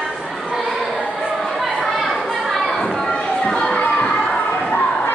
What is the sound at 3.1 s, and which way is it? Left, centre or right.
Children playing, centre.